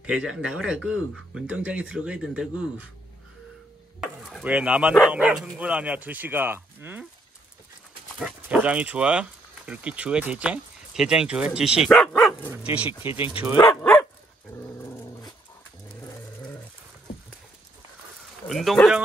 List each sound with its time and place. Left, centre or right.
0.0 s speech: centre
4.0 s dog: centre
5.0 s speech: centre
8.2 s speech: centre
13.1 s speech: centre
13.6 s dog: centre
18.5 s speech: centre